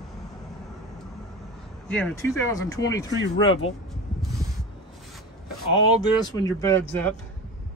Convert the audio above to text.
Again, a 2023 Revel. All this when your bed's up.